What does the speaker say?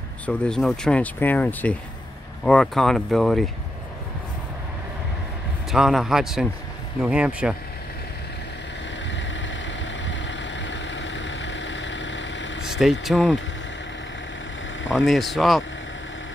So there's no transparency or accountability. Town of Hudson, New Hampshire. Stay tuned on the assault.